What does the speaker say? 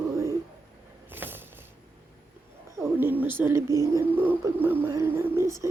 Baunin mo sa libingan mo ang pagmamahal namin sa